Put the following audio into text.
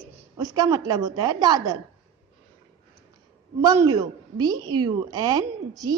उसका मतलब होता है दादर। Bungalow, BUNGALOW।